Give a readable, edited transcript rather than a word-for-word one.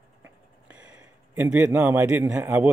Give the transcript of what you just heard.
In Vietnam, I